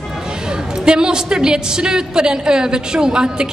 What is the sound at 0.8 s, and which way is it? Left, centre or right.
A woman's voice, centre.